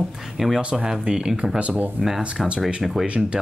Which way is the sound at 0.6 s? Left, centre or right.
Right.